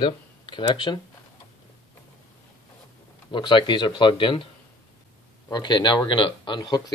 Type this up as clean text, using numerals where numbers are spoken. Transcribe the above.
Connection. Looks like these are plugged in. Okay, now we're going to unhook